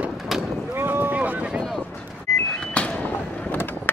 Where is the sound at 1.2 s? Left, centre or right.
Centre.